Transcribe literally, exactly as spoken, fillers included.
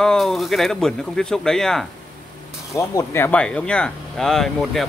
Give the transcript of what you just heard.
Cái đấy nó bẩn, nó không tiếp xúc đấy nha. Có một lẻ bảy không nhá. Đây, một lẻ.